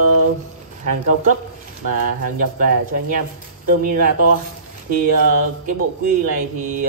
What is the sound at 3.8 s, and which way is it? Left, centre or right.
Speech, right.